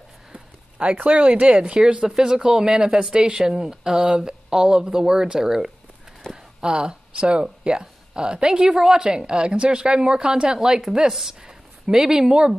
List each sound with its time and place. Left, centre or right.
0.3 s a sound: right
1.1 s speech: right
1.6 s a woman's voice: right
2.0 s speech: centre
6.2 s a sound: centre
6.6 s a woman's voice: right